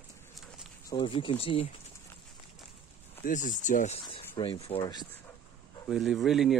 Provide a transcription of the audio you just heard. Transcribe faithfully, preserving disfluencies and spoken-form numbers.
So if you can see, this is just rainforest. We live really near.